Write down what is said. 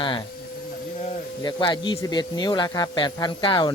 เป็นแบบนี้เลย เรียกว่า 21 นิ้วราคา 8,900